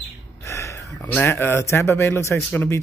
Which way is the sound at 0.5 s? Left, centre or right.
Left.